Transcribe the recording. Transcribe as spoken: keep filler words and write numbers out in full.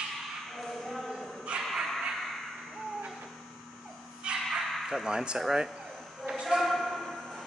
Is that line set right?